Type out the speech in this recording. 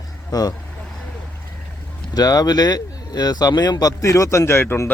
രാവിലെ സമയം 10:25 ആയിട്ടുണ്ട്.